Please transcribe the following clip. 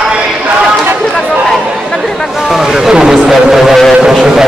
Nagrywa go ten, nagrywa go. Tu wystartowała, proszę.